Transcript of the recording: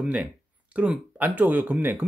그럼 안쪽 요 급냉.